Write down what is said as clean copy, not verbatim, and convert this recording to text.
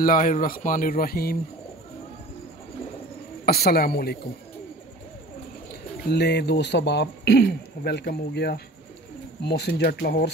बिस्मिल्लाहिर्रहमानिर्रहीम। अस्सलामुअलैकुम। ले दोस्त अब आप welcome हो गया मोहसिन जट लाहौर।